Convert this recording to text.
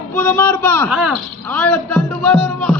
அற்புதமா இருப்பான். ஆழ தண்டு போல இருப்பான்.